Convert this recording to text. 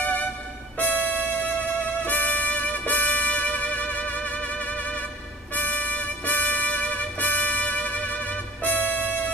(no speech)